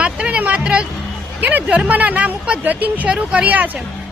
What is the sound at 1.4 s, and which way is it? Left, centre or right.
Speech, right.